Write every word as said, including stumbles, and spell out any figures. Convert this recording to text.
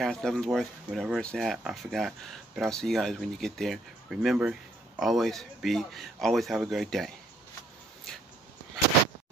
Cash Leavenworth, whatever it's at, I forgot. But I'll see you guys when you get there. Remember, always be, always have a great day.